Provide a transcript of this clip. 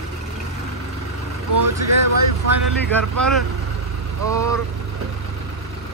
पहुंच गए भाई फाइनली घर पर। और।